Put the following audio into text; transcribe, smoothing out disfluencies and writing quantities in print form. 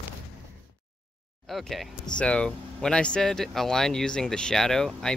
Okay, so when I said align using the shadow, I